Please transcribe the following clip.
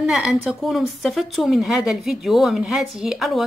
أن تكونوا استفدتوا من هذا الفيديو ومن هذه.